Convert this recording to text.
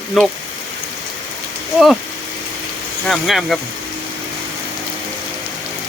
นก โอ้ งามงามครับ